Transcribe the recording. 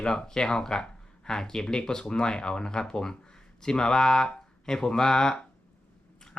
แล้วแค่เฮาก็หาเก็บเล็กผสมน้อยเอานะครับผมสิมาว่าให้ผมว่า